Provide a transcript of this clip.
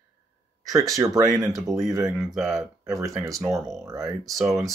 Tricks your brain into believing that everything is normal, right? So